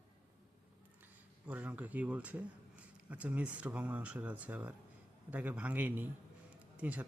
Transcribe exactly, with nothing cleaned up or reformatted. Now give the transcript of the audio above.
পরের অঙ্ক কী বলছে? আচ্ছা, মিশ্র ভগ্নাংশের আছে আবার, এটাকে ভাঙেই নি। তিন সাত।